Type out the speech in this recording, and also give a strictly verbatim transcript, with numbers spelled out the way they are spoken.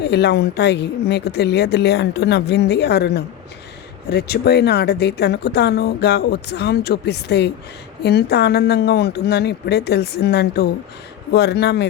ఇలా ఉంటాయి, మీకు తెలియదులే అంటూ నవ్వింది అరుణ. రెచ్చిపోయిన ఆడది తనకు తానుగా ఉత్సాహం చూపిస్తే ఎంత ఆనందంగా ఉంటుందని ఇప్పుడే తెలిసిందంటూ వరుణ మీద.